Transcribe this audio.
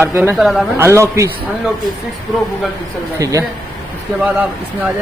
रुपए में unlock piece, unlock piece 6 pro Google Pixel का, ठीक है। उसके बाद आप इसमें आ जाए।